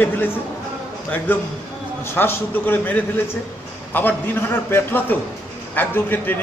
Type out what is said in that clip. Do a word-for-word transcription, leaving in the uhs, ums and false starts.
ফেলেছে, একদম শ্বাসরুদ্ধ করে মেরে ফেলেছে। আবার দিনহাটার পেটলাতেও একজনকে টেনে।